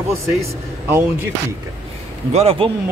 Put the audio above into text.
Vocês aonde fica. Agora vamos